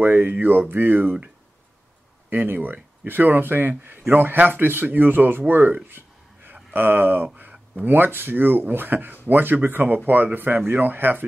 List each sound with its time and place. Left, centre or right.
0.0 s speech: right
2.2 s speech: right
5.9 s a sound: right
7.3 s speech: right